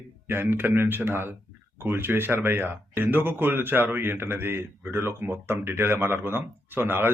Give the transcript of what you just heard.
N convention hall కూల్చివేశారు భయ్యా. ఎందుకు కూల్చారు ఏంటనేది వీడియోలో మొత్తం డీటెయిల్గా మాట్లాడుకుందాం. సో నాగార్జున.